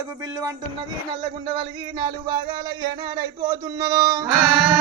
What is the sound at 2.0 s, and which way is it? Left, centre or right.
Music, right.